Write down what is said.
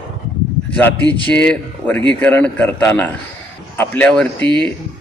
जातीचे वर्गीकरण करताना आपल्यावरती.